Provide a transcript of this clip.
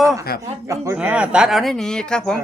ครับ ตัดเอาในนี้ครับผม